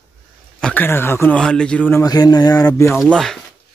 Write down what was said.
Akkana kaa kunoo haalli jiruu nama kenna, yaa Rabbi, yaa Allah.